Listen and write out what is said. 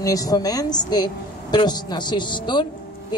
Nyss för mens, det är brustna cystor. Det